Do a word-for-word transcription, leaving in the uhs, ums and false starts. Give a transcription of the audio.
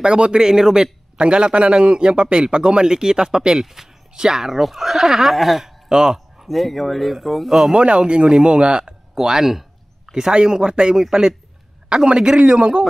Pagabot diri ini Robert, tanggala tanan ng iyang papel, pag human likitas papel. Syaro. Oh. Di ka malipong. Oh, mo na og ingon nimo nga kuan. Kisayang mo kwarta imong ipalit. Ako manigarilyo man ko.